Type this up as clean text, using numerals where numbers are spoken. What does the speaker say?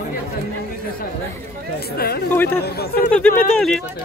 Uite, arată de medalie.